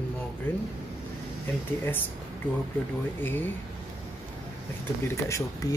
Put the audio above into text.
Mogon MTS 22A. Kita beli dekat Shopee.